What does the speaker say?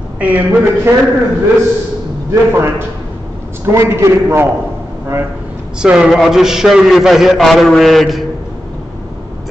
And with a character this different, it's going to get it wrong, right? So I'll just show you if I hit auto rig.